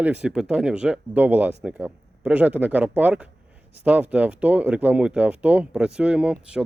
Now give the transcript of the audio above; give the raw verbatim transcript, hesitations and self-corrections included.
Всі питання вже до власника. Приїжджайте на Карпарк, ставте авто, рекламуйте авто, працюємо. Що.